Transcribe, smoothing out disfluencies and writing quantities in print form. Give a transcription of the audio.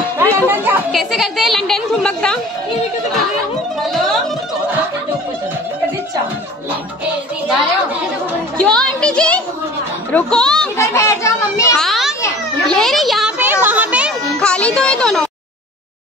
कैसे करते हैं लंदन ठुमकदा? क्यों आंटी जी रुको, इधर बैठ जाओ मम्मी। हाँ ये रे, यहाँ पे वहाँ पे खाली तो है दोनों।